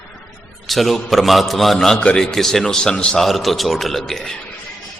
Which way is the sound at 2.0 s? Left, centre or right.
Centre.